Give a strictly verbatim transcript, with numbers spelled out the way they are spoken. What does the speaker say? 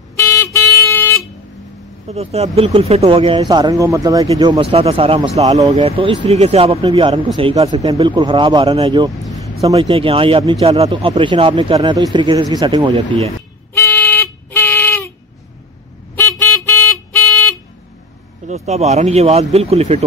तो दोस्तों अब बिल्कुल फिट हो गया है इस हारन को, मतलब है कि जो मसला था सारा मसला हल हो गया है। तो इस तरीके से आप अपने भी हारन को सही कर सकते हैं। बिल्कुल ख़राब हारन है जो समझते हैं कि हाँ ये अब नहीं चल रहा, तो ऑपरेशन आपने करना है, तो इस तरीके से इसकी सेटिंग हो जाती है। तो दोस्तों अब हारन की आवाज़ बिल्कुल फिट।